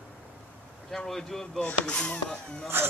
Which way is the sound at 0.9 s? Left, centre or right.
Centre.